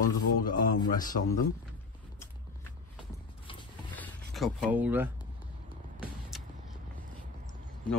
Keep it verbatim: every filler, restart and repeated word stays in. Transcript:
Ones have all got armrests on them. Cup holder. No.